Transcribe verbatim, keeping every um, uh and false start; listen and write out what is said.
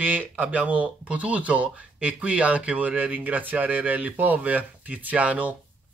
Abbiamo potuto, e qui anche vorrei ringraziare Rally Pov, Tiziano.